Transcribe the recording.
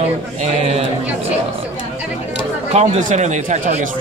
And call them to the center and the attack target is